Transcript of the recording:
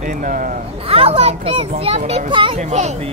In downtown Casablanca when I came out of the